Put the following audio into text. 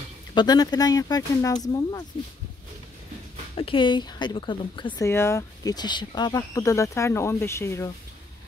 Badana falan yaparken lazım olmaz mı? Okey. Hadi bakalım kasaya geçiş. Aa bak, bu da Laterna 15 euro.